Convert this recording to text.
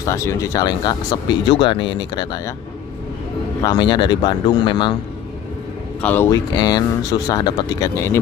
Stasiun Cicalengka sepi juga nih ini kereta ya. Ramenya dari Bandung memang. Kalau weekend susah dapat tiketnya. Ini